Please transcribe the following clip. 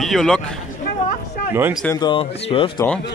Videolog 19.12.